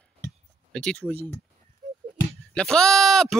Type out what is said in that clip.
Mais tais-toi, vas-y. La frappe!